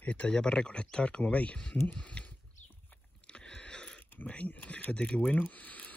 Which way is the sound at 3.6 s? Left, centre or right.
Centre.